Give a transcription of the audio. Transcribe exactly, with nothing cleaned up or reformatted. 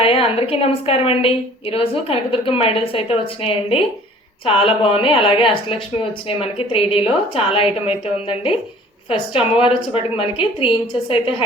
అందరికీ నమస్కారం అండి. ఈరోజు కనకదుర్గం ఐడల్స్ అయితే వచ్చినాయండి, చాలా బాగున్నాయి. అలాగే అష్టలక్ష్మి వచ్చినాయి మనకి త్రీ డీలో చాలా ఐటమ్ అయితే ఉందండి. ఫస్ట్ అమ్మవారు వచ్చేపటికి మనకి త్రీ ఇంచెస్ అయితే.